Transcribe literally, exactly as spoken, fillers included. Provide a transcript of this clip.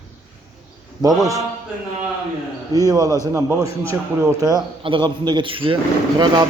Baba Ne yaptın abi ya? İyi vallahi senden. Baba şunu çek buraya ortaya. Hadi kapısını da getir şuraya. Murat abi.